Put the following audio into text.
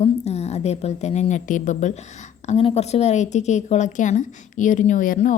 അതേപോലെ തന്നെ nutty bubble, അങ്ങനെ കുറച്ച് വെറൈറ്റി കേക്കുകളൊക്കെയാണ് ഈ ഒരു ന്യൂ ഇയറിന്.